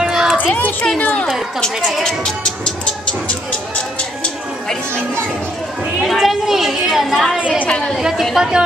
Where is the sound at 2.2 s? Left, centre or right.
Centre.